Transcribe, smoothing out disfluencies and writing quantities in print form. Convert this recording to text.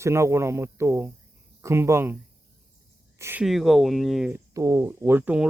지나고 나면 또 금방 추위가 오니 또 월동을.